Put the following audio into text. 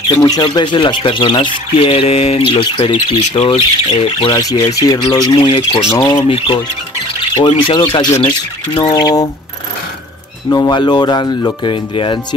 Que muchas veces las personas quieren los periquitos, por así decirlos, muy económicos, o en muchas ocasiones no valoran lo que vendrían